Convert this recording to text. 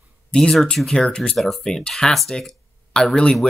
These are two characters that are fantastic. I really wish